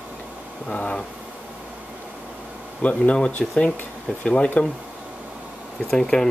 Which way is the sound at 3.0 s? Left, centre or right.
Centre.